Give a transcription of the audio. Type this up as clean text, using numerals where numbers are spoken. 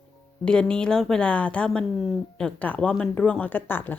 เดือนนี้แล้วเวลาถ้ามันกะว่ามันร่วงออยก็ตัดแหละ